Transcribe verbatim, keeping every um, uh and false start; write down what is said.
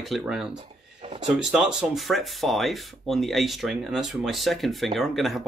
It round. So it starts on fret five on the A string, and that's with my second finger. I'm gonna have